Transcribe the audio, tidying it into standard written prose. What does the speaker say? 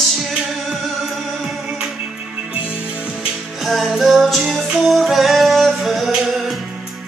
You. I loved you forever.